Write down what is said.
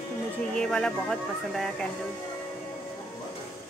तो मुझे ये वाला बहुत पसंद आया कैंडल।